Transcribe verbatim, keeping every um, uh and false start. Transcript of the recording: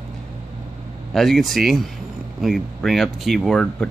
As you can see, we bring up the keyboard, put